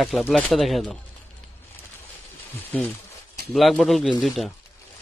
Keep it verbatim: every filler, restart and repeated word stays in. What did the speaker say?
ব্ল্যাকটা দেখা দাও। হুম, black bottle green দুইটা।